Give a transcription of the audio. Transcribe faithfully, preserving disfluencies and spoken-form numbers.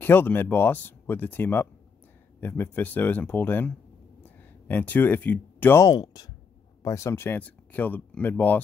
Kill the mid-boss with the team up if Mephisto isn't pulled in. And two, if you don't, by some chance, kill the mid-boss,